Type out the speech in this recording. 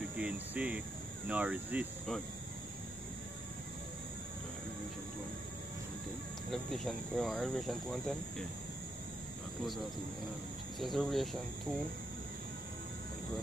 To gainsay nor resist. Right. Revelation 2 and 10. Revelation 2 and 10? Yeah. I close out. Yeah. It says Revelation 2 and verse.